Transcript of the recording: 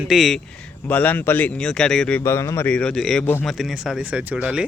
బలాన్పల్లి new category విభాగంలో మరి ఈరోజు ఏ బహుమతిని సాధిస్తే చూడాలి.